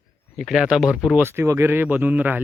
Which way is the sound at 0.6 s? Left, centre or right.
Centre.